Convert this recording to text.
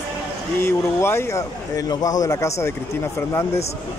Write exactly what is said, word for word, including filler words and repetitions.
Y Uruguay, en los bajos de la casa de Cristina Fernández.